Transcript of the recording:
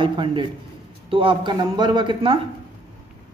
500। तो आपका नंबर हुआ कितना?